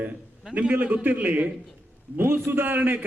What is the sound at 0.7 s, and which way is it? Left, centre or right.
Speech, right.